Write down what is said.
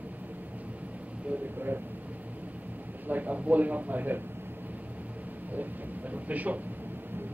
Very correct. It's like I'm holding up my head. Okay? Like a fish hook.